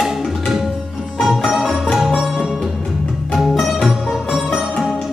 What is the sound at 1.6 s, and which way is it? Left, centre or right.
Music, centre.